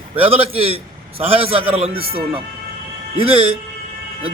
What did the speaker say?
పేదలకి సహాయ సహకారాలు అందిస్తూ ఉన్నాం. ఇది.